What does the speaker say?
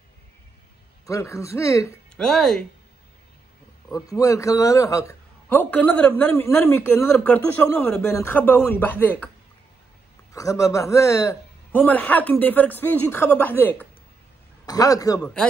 فركس فيك؟ اي. وين كان روحك؟ هوكا نضرب نرمي نضرب كرتوشه ونهرب أنا، نتخبى هوني بحذاك. تخبى بحذايا؟ هما الحاكم دا يفركس فين، نجي نتخبى بحذاك. حاكم؟ اي.